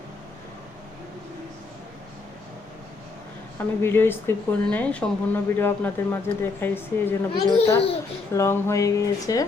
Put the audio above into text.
আমি video skip করি নাই, সম্পূর্ণ ভিডিও আপনাদের মাঝে দেখাইছি, এই জন্য ভিডিওটা লং হয়ে গিয়েছে।